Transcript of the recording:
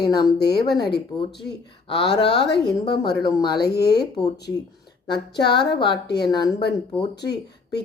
நம் தேவனடி போற்றி. ஆறாத இன்பம் அருளும் மலையே போற்றி. நச்சார வாட்டிய நண்பன் போற்றி.